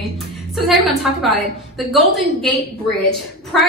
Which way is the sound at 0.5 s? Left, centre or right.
Centre.